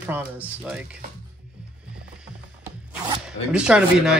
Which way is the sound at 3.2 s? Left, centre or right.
Centre.